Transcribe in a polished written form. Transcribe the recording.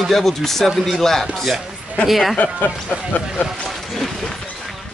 Devil do 70 laps. Yeah. Yeah.